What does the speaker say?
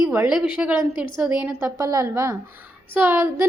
ಒಳ್ಳೆ ವಿಷಯಗಳನ್ನು ತಿಳಿಸೋದೇನು ತಪ್ಪಲ್ಲ ಅಲ್ವಾ? ಸೊ ಅದನ್ನು.